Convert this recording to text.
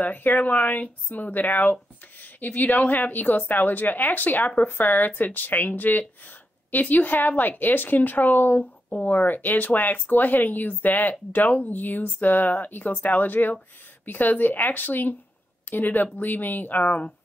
The hairline, smooth it out. If you don't have Eco Styler Gel, actually I prefer to change it. If you have like edge control or edge wax, go ahead and use that. Don't use the Eco Styler Gel because it actually ended up leaving